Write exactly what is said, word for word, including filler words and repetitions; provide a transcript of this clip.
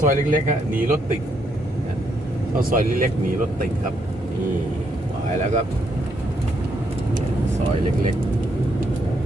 ซอยเล็กๆฮะหนีรถติด นะเข้าซอยเล็กๆหนีรถติดครับ นี่ไปแล้วครับ ซอยเล็กๆ